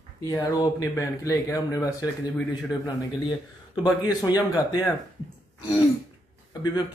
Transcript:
यार वो अपनी बहन के लेके हमने वैसे रखे थे वीडियो शीडियो बनाने के लिए। तो बाकी ये सोया हम खाते हैं अभी भी।